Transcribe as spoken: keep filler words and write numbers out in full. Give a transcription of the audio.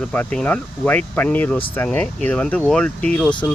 இது பார்த்தீங்கன்னா ஒயிட் பன்னீர் ரோஸ் தாங்க. இது வந்து ஓல்ட் டீ ரோஸுன்னு.